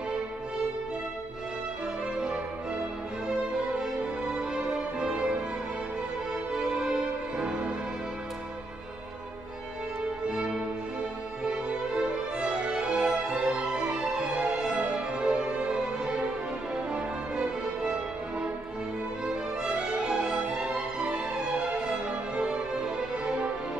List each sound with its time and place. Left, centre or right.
4.0 s music: centre
6.5 s music: centre
10.3 s music: centre
19.2 s music: centre
20.3 s music: right
22.8 s music: centre